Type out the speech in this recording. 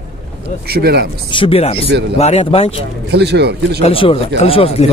Tushib beramiz. Tushib beramiz. Tushib beriladi. Variant bank Qilishaver, qilishaversa, qilishaversa.